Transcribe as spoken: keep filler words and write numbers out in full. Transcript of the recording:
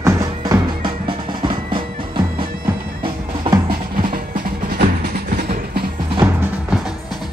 (no speech)